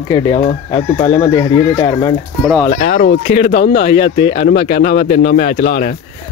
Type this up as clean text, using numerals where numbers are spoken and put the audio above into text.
کھیڈیا واں۔ ایہہ توں پہلے میں دیکھ لئی ریٹائرمنٹ۔ بہرحال ایہہ روز کھیڈدا ہوندا سی ایتھے، ایہنوں میں کہنا میں تیرے نال میچ لانا اے۔